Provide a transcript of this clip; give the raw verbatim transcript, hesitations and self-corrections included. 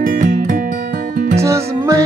Does